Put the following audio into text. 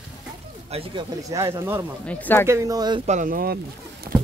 Así que felicidades a Norma. Exacto. No, Kevin no es para Norma.